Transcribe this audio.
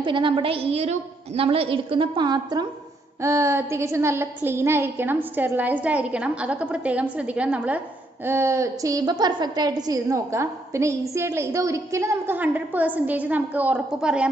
പിന്നെ നമ്മുടെ ഈ ഒരു നമ്മൾ എടുക്കുന്ന പാത്രം തികച്ചും നല്ല ക്ലീൻ ആയിരിക്കണം, സ്റ്റെറിലൈസ്ഡ് ആയിരിക്കണം. അതൊക്കെ പ്രത്യേകം ശ്രദ്ധിക്കണം. നമ്മൾ ചെയ്യുമ്പോൾ പെർഫെക്റ്റ് ആയിട്ട് ചെയ്ത് നോക്കുക. പിന്നെ ഈസി ആയിട്ടുള്ള ഇത് ഒരിക്കലും നമുക്ക് 100% നമുക്ക് ഉറപ്പ് പറയാൻ